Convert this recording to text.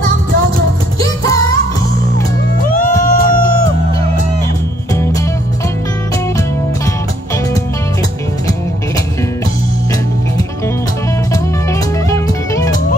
남겨줘. 기타!